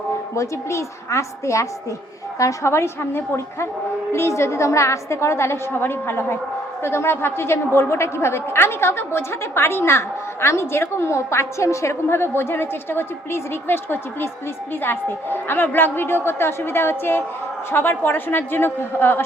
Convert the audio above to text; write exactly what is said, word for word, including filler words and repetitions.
বলছি প্লিজ আস্তে আস্তে, কারণ সবারই সামনে পরীক্ষা। প্লিজ যদি তোমরা আস্তে করো তাহলে সবারই ভালো হয়। তো তোমরা ভাবছো যে আমি বলবোটা কীভাবে, আমি কাউকে বোঝাতে পারি না, আমি যেরকম পাচ্ছি আমি সেরকমভাবে বোঝানোর চেষ্টা করছি। প্লিজ রিকোয়েস্ট করছি, please please please আসতে। আমার ব্লগ ভিডিও করতে অসুবিধা হচ্ছে, সবার পড়াশোনার জন্য।